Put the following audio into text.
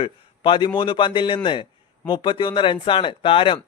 13 പന്തിൽ നിന്ന് 31 റൺസാണ് താരം.